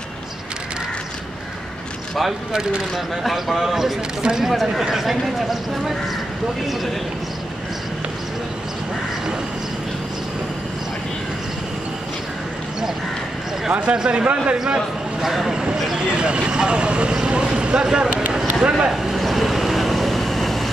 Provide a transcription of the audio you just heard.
बाल क्यों काटे तूने? मैं बाल बढ़ा रहा हूँ अभी। हाँ sir, sir Imran sir, Imran sir, sir Imran भाई।